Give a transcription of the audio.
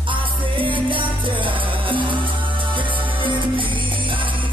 I said, Doctor,